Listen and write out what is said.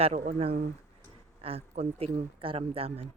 Karoon ng konting karamdaman.